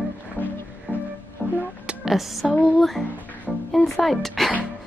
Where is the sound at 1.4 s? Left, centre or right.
Left.